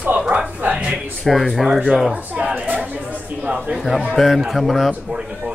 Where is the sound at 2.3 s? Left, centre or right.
Right.